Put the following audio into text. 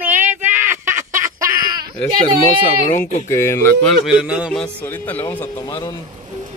Esta hermosa Bronco que en la cual, miren nada más, ahorita le vamos a tomar un...